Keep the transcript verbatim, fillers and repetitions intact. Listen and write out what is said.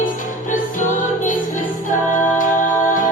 Присутність Христа.